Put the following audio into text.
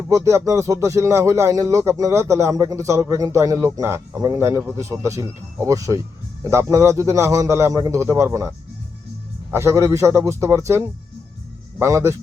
প্রতি আপনারা শ্রদ্ধাশীল না হইলে আইনের লোক আপনারা, তাহলে আমরা কিন্তু চালকরা কিন্তু আইনের লোক না, আমরা কিন্তু আইনের প্রতি শ্রদ্ধাশীল অবশ্যই, কিন্তু আপনারা যদি না হন তাহলে আমরা কিন্তু হতে পারবো না। আশা করি বিষয়টা বুঝতে পারছেন। বাংলাদেশ।